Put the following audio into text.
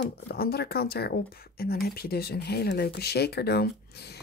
De andere kant erop. En dan heb je dus een hele leuke shakerdome.